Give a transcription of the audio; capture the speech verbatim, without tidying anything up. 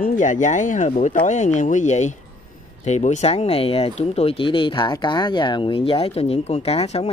Và giái buổi tối nghe quý vị. Thì buổi sáng này chúng tôi chỉ đi thả cá và nguyện giái cho những con cá sống.